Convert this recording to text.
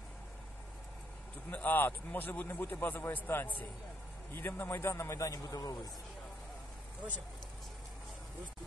Тут не, тут може не бути базової станції. Їдемо на Майдан, на Майдані буде ловити. Короче,